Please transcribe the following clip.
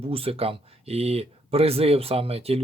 Бусикам і призив саме ті.